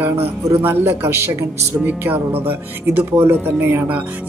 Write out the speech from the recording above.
ഒരു നല്ല കർഷകൻ ശ്രമിക്കാറുള്ളത്. ഇതുപോലെ തന്നെയാണ്.